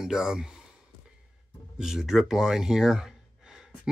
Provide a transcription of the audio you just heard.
And this is a drip line here.